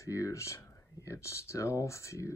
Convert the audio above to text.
Fused. It's still fused.